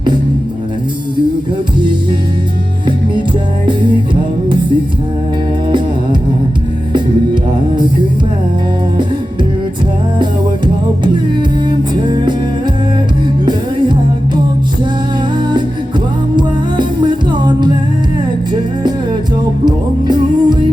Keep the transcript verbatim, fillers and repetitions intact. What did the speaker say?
ไม่ดูเขาที มีใจให้เขาสิท่า เวลาขึ้นมา ดูท่าว่าเขาปลื้มเธอ เลยหักอกฉันความหวังเมื่อตอนแรกเจอจบลงด้วย